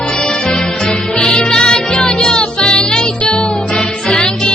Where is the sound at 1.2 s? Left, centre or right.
Centre.